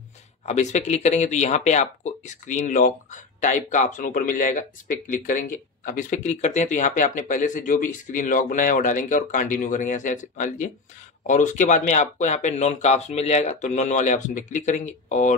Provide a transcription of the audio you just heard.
अब इस पर क्लिक करेंगे तो यहाँ पे आपको screen lock type का ऑप्शन ऊपर मिल जाएगा, इस पर क्लिक करेंगे। अब इस पर क्लिक करते हैं तो यहाँ पे आपने पहले से जो भी स्क्रीन लॉक बनाया वो डालेंगे और कंटिन्यू करेंगे ऐसे ऐसे मान लीजिए। और उसके बाद में आपको यहाँ पे नॉन का ऑप्शन मिल जाएगा, तो नॉन वाले ऑप्शन पे क्लिक करेंगे और।